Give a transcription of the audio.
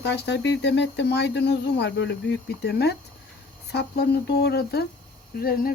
Arkadaşlar bir demet de maydanozum var, böyle büyük bir demet. Saplarını doğradım. Üzerine.